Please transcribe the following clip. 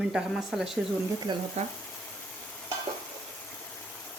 मिनटं हा मसाला शिजवून घेतलेला होता.